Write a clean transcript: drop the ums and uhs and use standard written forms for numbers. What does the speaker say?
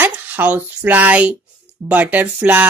and housefly, butterfly.